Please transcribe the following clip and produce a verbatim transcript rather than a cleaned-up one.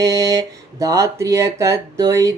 ದಾತ್ರ್ಯ ಕದ್ದೊಯ್ದ.